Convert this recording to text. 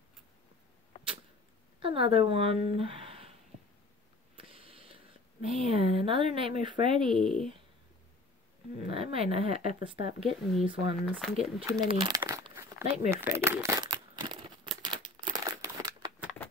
Another one. Man, another Nightmare Freddy. I might not have to stop getting these ones. I'm getting too many Nightmare Freddies.